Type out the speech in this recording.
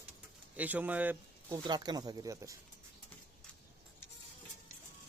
এই সময় কবুতর আটকানো থাকে রিয়াদের।